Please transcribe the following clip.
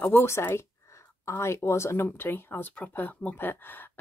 I will say I was a numpty. I was a proper muppet.